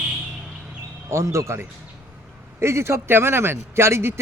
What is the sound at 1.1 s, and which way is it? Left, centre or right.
Speech, right.